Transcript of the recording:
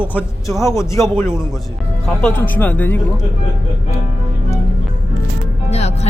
저거 하고 네가 먹으려고 그러는 거지. 아빠 좀 주면 안 되니 그거? 야.